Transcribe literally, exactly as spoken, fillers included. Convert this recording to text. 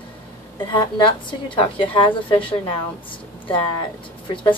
It ha- Natsuki Tokyo has officially announced that Fruits Basket.